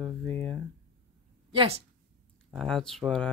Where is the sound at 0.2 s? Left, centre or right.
Centre.